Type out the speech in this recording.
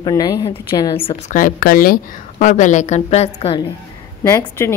पर नए हैं तो चैनल सब्सक्राइब कर लें और bell icon press कर लें। नेक्स्ट।